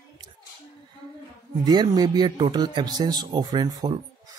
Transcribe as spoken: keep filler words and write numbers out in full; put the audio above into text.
There may be a total absence of rainfall.